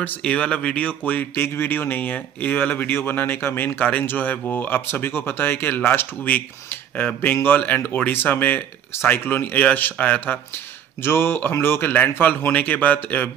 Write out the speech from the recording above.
ये वाला वीडियो कोई टेक वीडियो नहीं है। ये वाला वीडियो बनाने का मेन कारण जो है वो आप सभी को पता है कि last week Bengal and Odisha में साइक्लोन यश आया था, जो हम लोगों के लैंडफॉल होने के बाद।